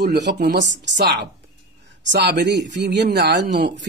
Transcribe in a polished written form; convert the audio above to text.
لحكم مصر صعب. صعب ليه؟ في بيمنع عنه. في.